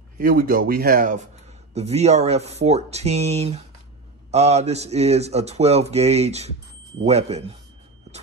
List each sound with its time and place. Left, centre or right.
0.2 s speech: right